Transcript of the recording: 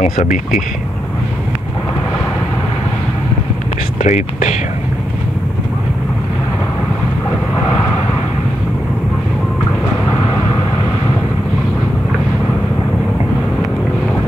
Sabiki. Straight.